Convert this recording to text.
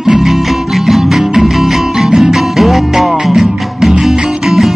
¡Opa!